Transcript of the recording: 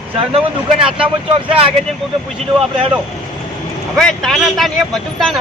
સરનામું દુકાન આટલામાં જ ચોક છે, આગળ જઈને કોઈને પૂછી જવું આપણે, હેડો. હવે તાના તાન એ બધું તાન.